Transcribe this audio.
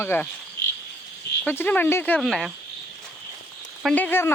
നമുക്ക് കൊച്ചിന് വണ്ടിയെ കയറണേ? വണ്ടിയെ കയറണോ?